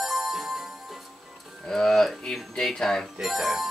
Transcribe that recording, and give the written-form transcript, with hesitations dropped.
Daytime. Daytime.